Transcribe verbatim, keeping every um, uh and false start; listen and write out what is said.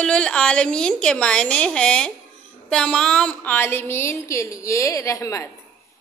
आलमीन के मायने हैं तमाम आलमीन के लिए रहमत।